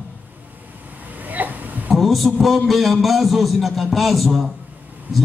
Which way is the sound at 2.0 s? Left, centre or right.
Centre.